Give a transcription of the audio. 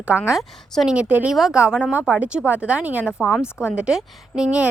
இருக்காங்க. ஸோ நீங்கள் தெளிவாக கவனமாக படித்து பார்த்து தான் நீங்கள் அந்த ஃபார்ம்ஸ்க்கு வந்துட்டு நீங்கள்.